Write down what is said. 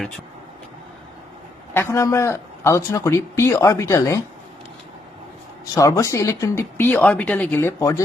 এখন আমরা আলোচনা করি পি অরবিটালে সর্বশেষ ইলেকট্রনটি পি অরবিটালে গেলে পর্যায়।